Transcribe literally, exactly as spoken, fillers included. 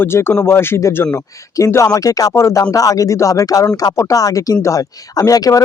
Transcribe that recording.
যে কোনো বয়সীদের জন্য। কিন্তু আমাকে কাপড়ের দামটা আগে দিতে হবে, কারণ কাপড়টা আগে কিনতে হয়। আমি একেবারে।